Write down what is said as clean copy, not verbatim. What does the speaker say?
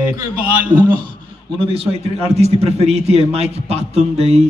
Uno dei suoi artisti preferiti è Mike Patton dei